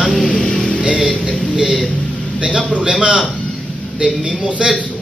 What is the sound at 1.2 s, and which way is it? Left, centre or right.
Speech, centre.